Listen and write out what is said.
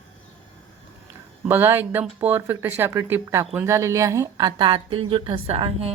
बघा, एकदम परफेक्ट अशी आपली टीप टाकून झालेली आहे. आता आतील जो ठसा आहे.